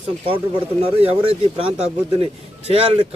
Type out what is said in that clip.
పాటుపడుతున్నారో, ఎవరైతే ఈ ప్రాంత అభివృద్ధిని చేయాలని.